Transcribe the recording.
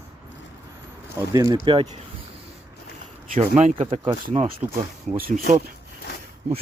1,5. Чорненька така, ціна штука 800. Ну,